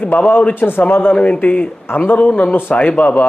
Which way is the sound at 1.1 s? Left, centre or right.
Left.